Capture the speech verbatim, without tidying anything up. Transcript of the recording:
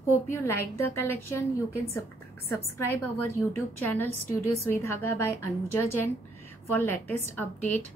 Hope you like the collection. You can sub subscribe our YouTube channel Studio Sui Dhaga by Anuja Jain for latest update.